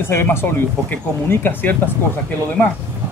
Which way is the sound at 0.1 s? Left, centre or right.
Left.